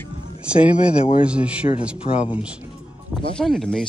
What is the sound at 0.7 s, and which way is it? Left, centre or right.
Speech, centre.